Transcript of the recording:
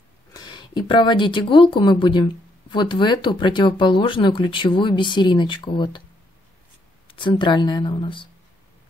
И проводить иголку мы будем вот в эту противоположную ключевую бисериночку. Вот. Центральная она у нас.